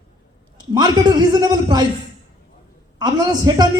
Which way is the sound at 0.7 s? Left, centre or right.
Centre.